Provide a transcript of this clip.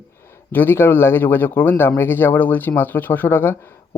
যদি কারোর লাগে যোগাযোগ করবেন। দাম রেখেছি আবারও বলছি মাত্র 600 টাকা।